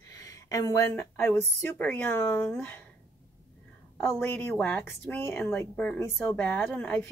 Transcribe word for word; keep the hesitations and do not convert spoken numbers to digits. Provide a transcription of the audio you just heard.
And when I was super young, a lady waxed me and like burnt me so bad, and I feel